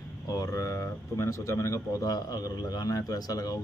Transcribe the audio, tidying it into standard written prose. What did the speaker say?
और तो मैंने सोचा, मैंने कहा पौधा अगर लगाना है तो ऐसा लगाओ।